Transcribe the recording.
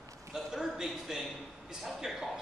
The third big thing is healthcare costs.